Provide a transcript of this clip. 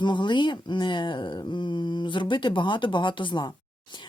Змогли зробити багато-багато зла.